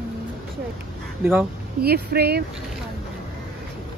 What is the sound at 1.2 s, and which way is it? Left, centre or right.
Speech, centre.